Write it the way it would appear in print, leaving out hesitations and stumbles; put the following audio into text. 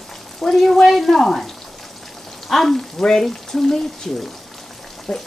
What are you waiting on? I'm ready to meet you. But